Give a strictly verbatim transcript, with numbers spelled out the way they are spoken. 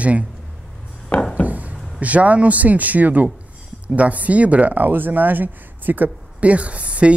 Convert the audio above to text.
Já no sentido da fibra, a usinagem fica perfeita.